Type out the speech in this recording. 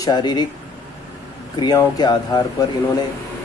शारीरिक क्रियाओं के आधार पर इन्होंने।